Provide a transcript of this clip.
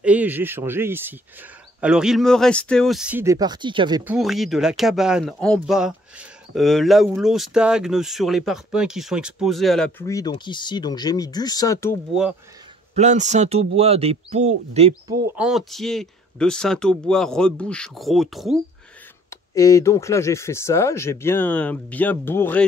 Et j'ai changé ici. Alors il me restait aussi des parties qui avaient pourri de la cabane en bas, là où l'eau stagne sur les parpaings qui sont exposés à la pluie. Donc ici, donc j'ai mis du Saint-Aubois, plein de Saint-Aubois, des pots entiers de Saint-Aubois rebouche gros trous. Et donc là j'ai fait ça, j'ai bien, bien bourré.